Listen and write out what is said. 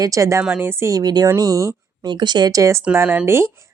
చేద్దామనేసి ఈ వీడియోని మీకు షేర్ చేస్తున్నానండి.